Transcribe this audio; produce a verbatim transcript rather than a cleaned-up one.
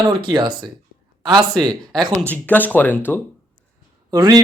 কি আছে? আছে, এখন জিজ্ঞাসা করেন তো। রিড।